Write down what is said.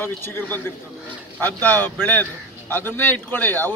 ಚಿಗುರು ಬಂದಿರ್ತದೆ ಅಂತ ಬೆಳೆ ಅದು, ಅದನ್ನೇ ಇಟ್ಕೊಳ್ಳಿ.